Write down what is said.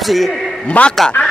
Maka.